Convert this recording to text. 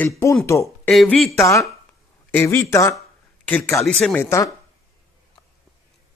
El punto evita que el cáliz se meta.